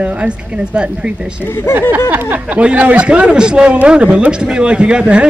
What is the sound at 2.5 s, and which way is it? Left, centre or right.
Speech, right.